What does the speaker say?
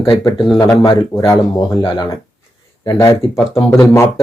കൈപ്പറ്റുന്ന നടന്മാരിൽ ഒരാളും മോഹൻലാലാണ്. 2019-ൽ മാത്രം.